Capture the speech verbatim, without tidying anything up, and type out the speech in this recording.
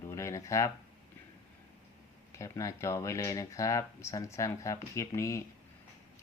ดูเลยนะครับ แคปหน้าจอไว้เลยนะครับ สั้นๆครับคลิปนี้